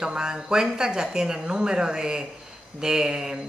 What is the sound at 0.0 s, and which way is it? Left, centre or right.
Speech, centre.